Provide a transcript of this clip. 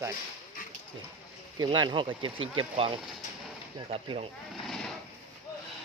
นี่ทีมงานห้องก็เก็บสิ่งเก็บของ นะครับ พี่น้อง